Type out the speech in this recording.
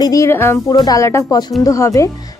দিদির পুরো ডালাটা পছন্দ হবে।